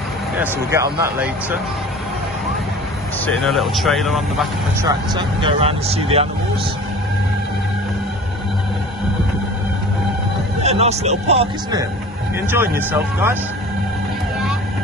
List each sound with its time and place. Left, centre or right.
0.4 s speech: centre
3.3 s speech: centre
4.8 s speech: centre
10.6 s speech: right
12.4 s speech: centre